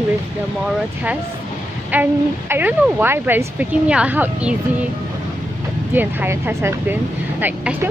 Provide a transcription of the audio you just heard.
With the moral test, and I don't know why, but it's freaking me out how easy the entire test has been. Like, I still